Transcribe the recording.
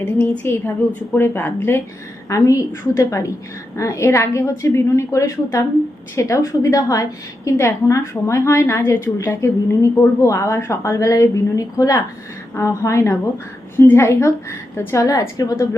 বেঁধে নিয়েছি। এইভাবে উঁচু করে বাঁধলে আমি শুতে পারি। এর আগে হচ্ছে বিনুনি করে শুতাম, সেটাও সুবিধা হয়, কিন্তু এখন আর সময় হয় না যে চুলটাকে বিনুনি করব, আবার সকালবেলায় বিনুনি খোলা হয় না গো। যাই হোক, তো চলো আজকের মতো।